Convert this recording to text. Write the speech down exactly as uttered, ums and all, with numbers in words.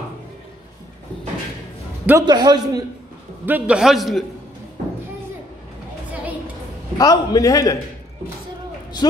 ضد حزن، ضد حزن. حزن سعيد. أو من هنا. سرور.